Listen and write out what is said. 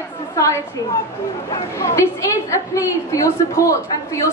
Society. This is a plea for your support and for your